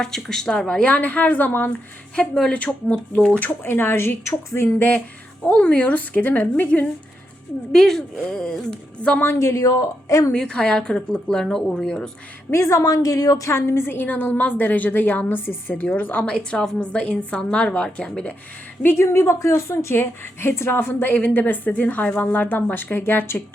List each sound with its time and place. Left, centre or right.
0.0 s a woman's voice: centre; by 1.7 s left
2.1 s a woman's voice: centre
3.4 s speech: left
4.8 s a woman's voice: centre
7.7 s a woman's voice: centre
9.2 s a woman's voice: left
10.3 s a woman's voice: centre
12.5 s a woman's voice: left
13.5 s a woman's voice: left; by 18.3 s centre
18.8 s a woman's voice: left